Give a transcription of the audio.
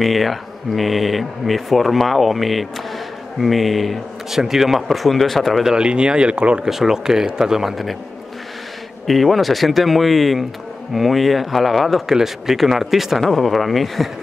Mi forma o mi sentido más profundo es a través de la línea y el color, que son los que trato de mantener. Y bueno, se sienten muy, muy halagados que les explique un artista, ¿no? Porque para mí.